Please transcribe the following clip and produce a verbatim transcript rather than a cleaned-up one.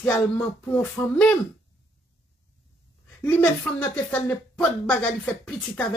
Espesyalman pou yon fanm menm. Li mèt fanm nan te fè l nenpòt bagay, li fè pitit avè.